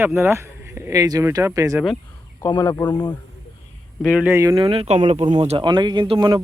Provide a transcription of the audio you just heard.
আপনারা এই জমিটা পেয়ে যাবেন কমলাপুর বিরুলিয়া ইউনিয়নের কমলাপুর মৌজা। অনেকে কিন্তু মনে